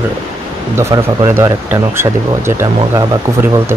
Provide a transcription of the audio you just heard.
দফা রফা করে দেওয়ার একটা নকশা দিব, যেটা মগা বা কুফরি বলতে।